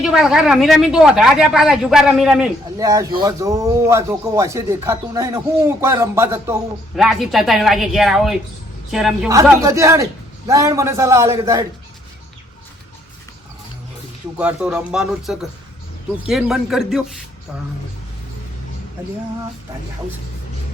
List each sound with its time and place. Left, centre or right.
0.0 s a woman's voice: centre
14.3 s a woman's voice: centre